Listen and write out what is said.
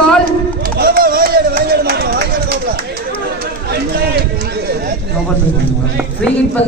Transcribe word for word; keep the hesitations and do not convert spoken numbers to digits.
Free hit.